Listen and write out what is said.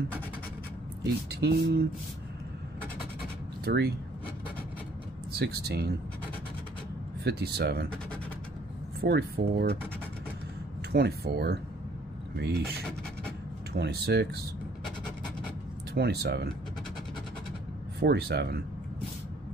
18, 3, 16, 57, 44, 24, Meesh, 26, 27, 47.